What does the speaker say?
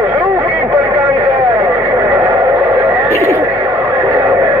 Zookeeper kanker.